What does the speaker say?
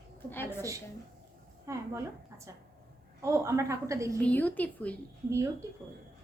খুব ভালোবাসি। হ্যাঁ বলো। আচ্ছা, ও আমরা ঠাকুরটা দেখি। বিউটিফুল। বিউটিফুল।